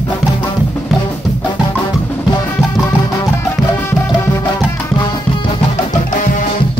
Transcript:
(no speech)